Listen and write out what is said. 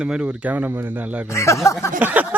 இந்த மாதிரி ஒரு கேமராமேன் இருந்தால் நல்லா இருக்கும்.